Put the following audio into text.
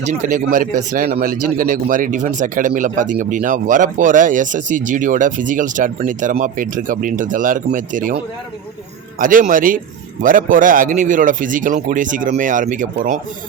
லெஜின் கன்னியாகுமரி பேசுகிறேன். நம்ம லெஜின் கன்னியாகுமரி டிஃபென்ஸ் அகாடமியில் பார்த்தீங்க அப்படின்னா வரப்போகிற எஸ்எஸ்சி ஜிடியோட ஃபிசிக்கல் ஸ்டார்ட் பண்ணி தரமாக போயிட்டுருக்கு அப்படின்றது எல்லாருக்குமே தெரியும். அதே மாதிரி வரப்போகிற அக்னிவீரோட ஃபிசிக்கலும் கூடிய சீக்கிரமே ஆரம்பிக்க போகிறோம்.